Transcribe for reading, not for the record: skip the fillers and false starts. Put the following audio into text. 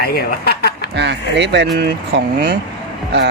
ไงวะ อันนี้เป็นของ